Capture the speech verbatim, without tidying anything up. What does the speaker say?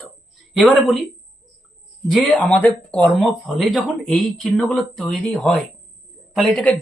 এবারে বলি যে আমাদের কর্মফলে যখন এই চিহ্নগুলো তৈরি হয়, তাহলে এটাকে।